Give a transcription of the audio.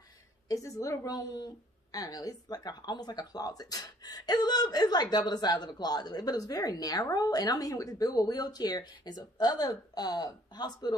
It's this little room. I don't know. It's like almost like a closet. It's like double the size of a closet, but it was very narrow. And I'm in here with this big old wheelchair and some other hospital.